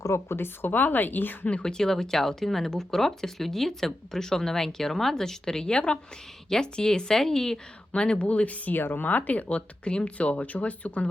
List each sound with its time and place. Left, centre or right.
0.1 s a woman's voice: left
0.7 s speech: left
1.5 s speech: left
1.8 s speech: centre
7.9 s speech: left
8.8 s a woman's voice: left
9.0 s speech: left